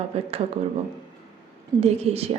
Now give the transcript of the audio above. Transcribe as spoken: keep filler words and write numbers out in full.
অপেক্ষা করব, দেখি সে।